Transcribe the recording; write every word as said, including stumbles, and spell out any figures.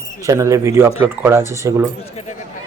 চ্যানেলে video upload করা আছে সেগুলো।